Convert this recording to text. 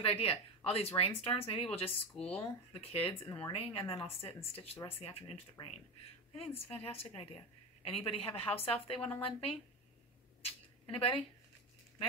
Idea. All these rainstorms, maybe we'll just school the kids in the morning and then I'll sit and stitch the rest of the afternoon to the rain. I think it's a fantastic idea. Anybody have a house elf they want to lend me? Anybody?